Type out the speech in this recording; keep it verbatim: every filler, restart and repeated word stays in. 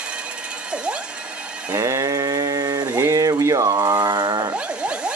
And here we are.